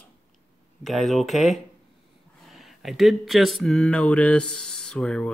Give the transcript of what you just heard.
You guys okay? I did just notice, where